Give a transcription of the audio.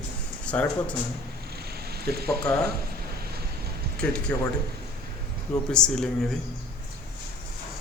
సరిపోతుంది. ఇటు పక్క కిటికీ ఒకటి, యూపీ సీలింగ్ ఇది.